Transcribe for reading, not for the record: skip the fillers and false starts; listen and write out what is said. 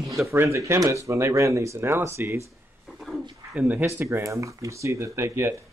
The forensic chemists, when they ran these analyses, in the histogram, you see that they get